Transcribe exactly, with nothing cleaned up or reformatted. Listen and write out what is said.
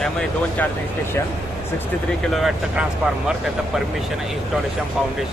त्यामध्ये दोन charging station, sixty three किलोवॅटचं transformer, त्याचं permission, installation, foundation.